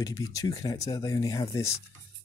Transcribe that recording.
ODB2 connector, they only have this